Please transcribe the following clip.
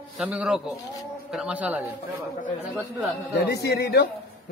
Sambil ngerokok. Kena masalah dia. Anak kelas 11. Jadi si Rido.